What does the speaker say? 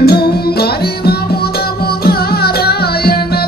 Hari Namo Namo Narayana.